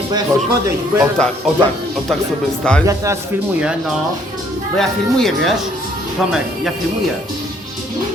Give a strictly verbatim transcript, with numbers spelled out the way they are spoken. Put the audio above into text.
Bo ja chcę podejść, bo ja, O tak, o tak, o tak sobie stań. Ja teraz filmuję, no. Bo ja filmuję, wiesz? Tomek, ja filmuję.